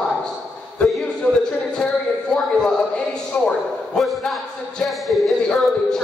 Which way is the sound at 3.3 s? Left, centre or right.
Centre.